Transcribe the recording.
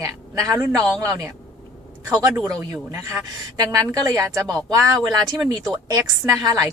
นะคะรุ่นน้องเราเนี่ย เขาก็ดูเราอยู่นะคะ ดังนั้นก็เลยอยากจะบอกว่าเวลาที่มันมีตัว X นะคะหลาย